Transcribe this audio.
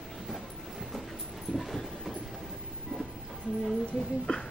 Are you taping?